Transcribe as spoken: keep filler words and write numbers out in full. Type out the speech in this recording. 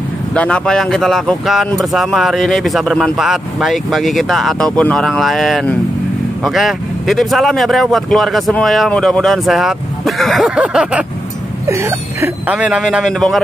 Dan apa yang kita lakukan bersama hari ini bisa bermanfaat baik bagi kita ataupun orang lain. Oke, titip salam ya bro buat keluarga semua ya, mudah-mudahan sehat. Amin amin amin. Dibongkar.